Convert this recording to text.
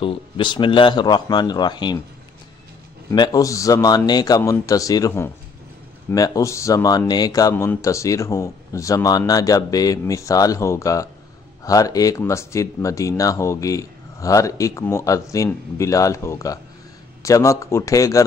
बिस्मिल्लाहिर्रहमानिर्रहीम। मैं उस ज़माने का मुंतज़िर हूँ, मैं उस ज़माने का मुंतज़िर हूँ, ज़माना जब बेमिसाल होगा, हर एक मस्जिद मदीना होगी, हर एक मुअज़्ज़िन बिलाल होगा। चमक उठेगा।